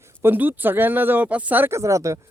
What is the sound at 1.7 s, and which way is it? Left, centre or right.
Speech, right.